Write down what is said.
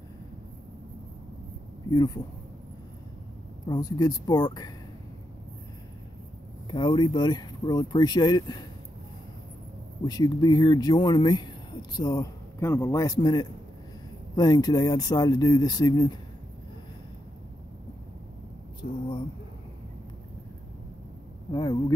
Beautiful. Throws a good spark. Coyote, buddy, really appreciate it. Wish you could be here joining me. It's kind of a last minute thing today I decided to do this evening. So, all right, we'll get